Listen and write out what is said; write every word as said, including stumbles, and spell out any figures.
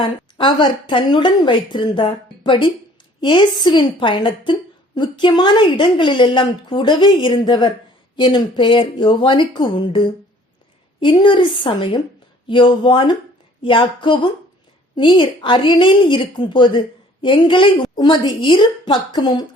அவர் தன்னுடன் வைத்திருந்தார். இப்படி இயேசுவின் பயணத்தின் முக்கியமான இடங்களிலெல்லாம் கூடவே இருந்தவர் எனும் பெயர் யோவானுக்கு உண்டு. இன்னொரு சமயம் யோவானும் யாக்கோபும், நீர் அரியணையில் இருக்கும்போது எங்களை உமது இரு பக்கமும்